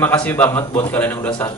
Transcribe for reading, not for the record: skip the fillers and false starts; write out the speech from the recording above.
Terima kasih banget buat kalian yang udah.